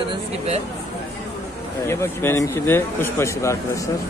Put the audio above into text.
Gördüğünüz gibi. Evet, benimki de kuşbaşılı arkadaşlar.